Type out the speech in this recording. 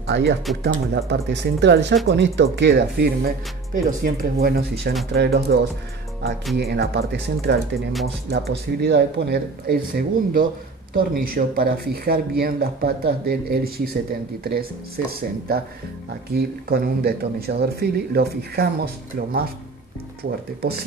Ahí ajustamos la parte central, ya con esto queda firme, pero siempre es bueno si ya nos trae los dos. Aquí en la parte central tenemos la posibilidad de poner el segundo tornillo para fijar bien las patas del LG 7360. Aquí con un destornillador Phillips lo fijamos lo más fuerte posible.